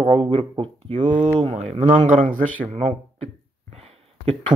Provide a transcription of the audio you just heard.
Алу керек болды. Ё-моё, мынаны қараңыздаршы, мынау.